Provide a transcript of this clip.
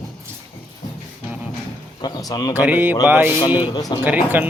ಸಣ್ಣ. ಕರಿ ಬಾಯಿ, ಕರಿ ಕಣ್ಣು.